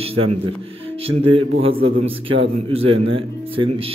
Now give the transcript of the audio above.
işlemdir. Şimdi bu hazırladığımız kağıdın üzerine senin